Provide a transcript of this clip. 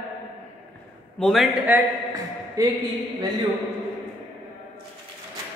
Moment at ए की value.